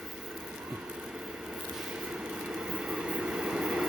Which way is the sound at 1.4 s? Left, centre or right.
Centre.